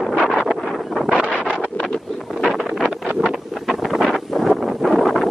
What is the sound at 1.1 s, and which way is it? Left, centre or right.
Wind noise, left.